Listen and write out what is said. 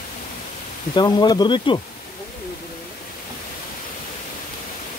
তুই আমার মোবাইলটা ধরবি একটু?